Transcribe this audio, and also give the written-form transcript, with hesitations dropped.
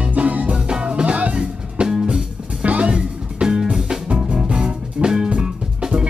Aïe. Aïe.